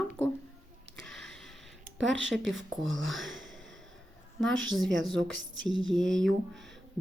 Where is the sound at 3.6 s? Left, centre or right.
Right.